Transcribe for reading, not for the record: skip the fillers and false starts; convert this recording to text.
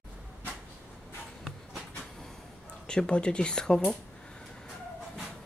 Czy Bodzio gdzieś schował?